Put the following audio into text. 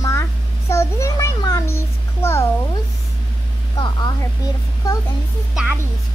So this is my mommy's clothes. Got all her beautiful clothes, and this is daddy's.